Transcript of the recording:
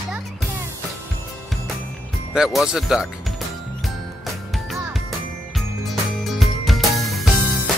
That was a duck.